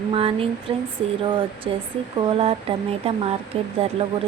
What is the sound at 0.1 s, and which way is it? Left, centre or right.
Speech, right.